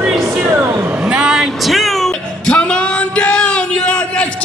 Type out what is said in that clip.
3092. Come on down. You're our next.